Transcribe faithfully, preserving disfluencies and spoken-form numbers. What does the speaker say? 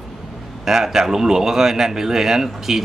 นะฮะจากหลวมๆก็ค่อยแน่นไปเรื่อยนั้นคีย์